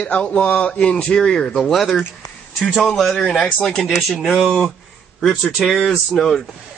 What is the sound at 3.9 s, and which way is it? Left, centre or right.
Speech, centre.